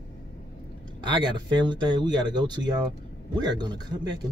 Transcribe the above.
I got a family thing we got to go to, y'all. We are going to come back and